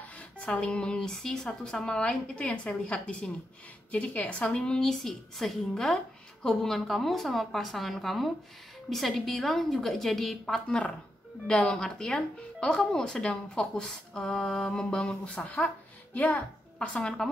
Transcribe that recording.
Saling mengisi satu sama lain, itu yang saya lihat di sini. Jadi kayak saling mengisi sehingga hubungan kamu sama pasangan kamu bisa dibilang juga jadi partner. Dalam artian kalau kamu sedang fokus membangun usaha, ya pasangan kamu.